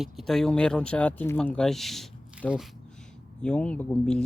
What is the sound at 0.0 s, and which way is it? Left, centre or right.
Speech, centre.